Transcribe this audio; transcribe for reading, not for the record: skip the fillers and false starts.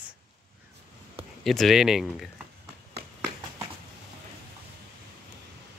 It's raining.